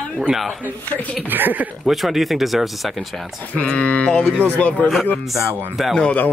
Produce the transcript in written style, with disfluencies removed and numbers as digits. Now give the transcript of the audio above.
No. Which one do you think deserves a second chance? Oh, look at those lovebirds. Look at those. That one. That one. No, that one.